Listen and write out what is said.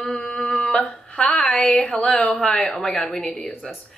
Hi, hello, hi. Oh my God, we need to use this.